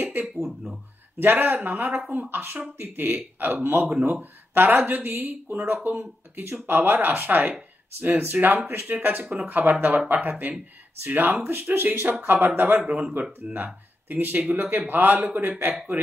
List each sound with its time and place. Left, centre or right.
0.0 s a sound: right
0.4 s speech: centre
1.2 s speech: right
5.9 s speech: right
12.8 s speech: right
13.2 s speech: right
15.9 s speech: right